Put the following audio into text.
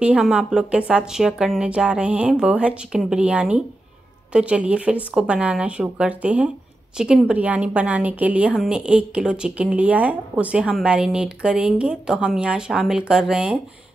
भी हम आप लोग के साथ शेयर करने जा रहे हैं वो है चिकन बिरयानी। तो चलिए फिर इसको बनाना शुरू करते हैं। चिकन बिरयानी बनाने के लिए हमने 1 किलो चिकन लिया है, उसे हम मैरिनेट करेंगे। तो हम यहाँ शामिल कर रहे हैं।